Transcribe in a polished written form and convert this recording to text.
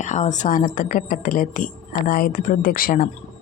അവസാനത്തെ ഘട്ടത്തിലെത്തി, അതായത് പ്രദക്ഷിണം.